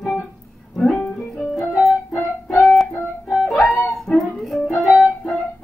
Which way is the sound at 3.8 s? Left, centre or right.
Centre.